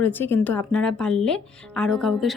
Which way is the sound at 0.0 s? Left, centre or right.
Centre.